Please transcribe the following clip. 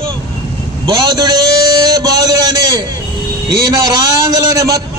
బాదుడే బాదుడని ఈయన రాంగలోనే మొత్తం.